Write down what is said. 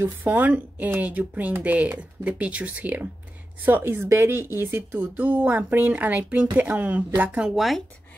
Your phone, you print the pictures here. So it's very easy to do and print, and I print it on black and white.